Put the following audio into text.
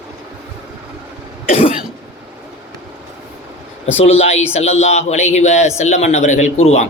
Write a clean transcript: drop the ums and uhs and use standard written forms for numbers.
ரசூலுல்லாஹி ஸல்லல்லாஹு அலைஹி வஸல்லம் அவர்கள் கூறுவாங்க.